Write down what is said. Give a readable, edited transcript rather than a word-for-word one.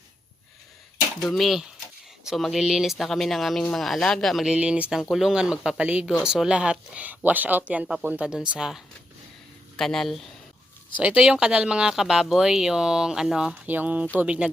Dumi. So maglilinis na kami ng aming mga alaga, maglilinis ng kulungan, magpapaligo. So lahat wash out yan papunta dun sa kanal. So ito yung kanal, mga kababoy, yung ano, yung tubig na.